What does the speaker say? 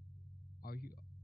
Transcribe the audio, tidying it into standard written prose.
Are you?